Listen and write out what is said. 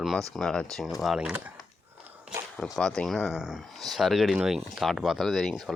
மாதத்துக்கு மேலே ஆச்சுங்க வாழைங்க. இப்போ பார்த்தீங்கன்னா சருகடி நோய்ங்க. காட்டு பார்த்தாலே தெரியுங்க. சொல்ல.